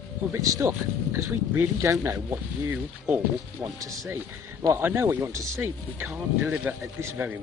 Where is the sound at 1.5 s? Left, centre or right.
Right.